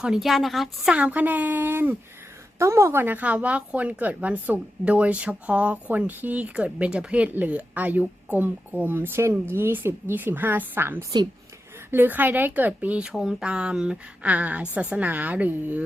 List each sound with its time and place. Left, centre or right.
0.0 s a woman's voice: centre
0.9 s speech: right
2.6 s speech: right
13.1 s speech: centre